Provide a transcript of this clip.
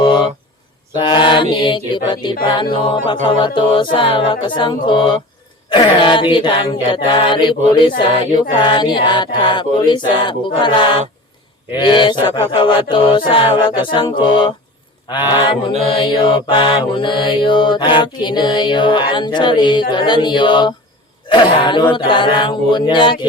สามีจิปฏิปันโนภควโตสาวกสังโฆ ยะทิทังจตาริปุริสายุคานิอัฏฐปุริสปุคลา เอสะภควโตสาวกสังโฆ อาหุเนยโยปาหุเนยโยทักขิเนยโยอัญชลีกรณิโย อนุตตรังบุญญา